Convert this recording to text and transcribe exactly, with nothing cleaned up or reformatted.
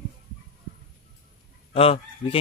Oh, bigay.